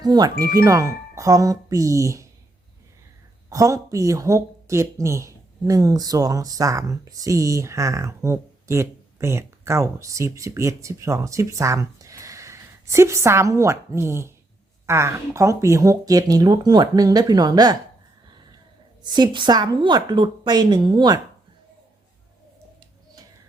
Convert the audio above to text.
งวดนี้พี่น้องของปี 67นี่ 1 2 3 4 5 6 7 8 9 10 11 12 13 13งวดนี่ ของปี67นี่หลุดงวดหนึ่งเด้อพี่น้องเด้อ13งวดหลุดไปหนึ่งงวด